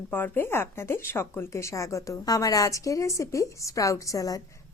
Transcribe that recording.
পর্বে আপনাদের সকলকে স্বাগত। আমার আজকের recipe sprout salad.